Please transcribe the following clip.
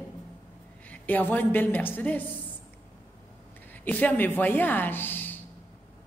Et avoir une belle Mercedes. Et faire mes voyages.